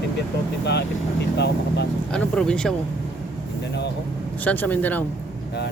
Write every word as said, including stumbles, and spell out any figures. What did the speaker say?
September fourteen pa, fifteen pa ako makapasok. Anong probinsya mo? Mindanao ako. Saan sa Mindanao? Sa